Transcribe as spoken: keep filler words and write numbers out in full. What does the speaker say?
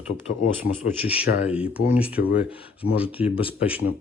Тобто осмос очищає її повністю, ви зможете її безпечно.